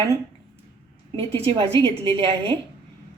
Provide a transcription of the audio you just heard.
मेथीची भाजी घेतलेली आहे.